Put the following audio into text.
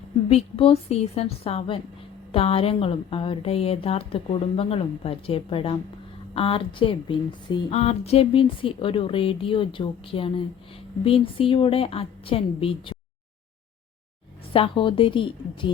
Big boss season 7 താരങ്ങളും അവരുടെ യഥാർത്ഥ കുടുംബങ്ങളും പരിചയപ്പെടാം. RJ Binsi. RJ Binsi ഒരു റേഡിയോ ജോക്കിയാണ്. ബിൻസിയുടെ അച്ഛൻ ബിജു, സഹോദരി.